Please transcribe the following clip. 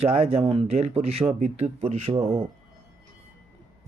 যায়, যেমন রেল পরিষেবা, বিদ্যুৎ পরিষেবা ও।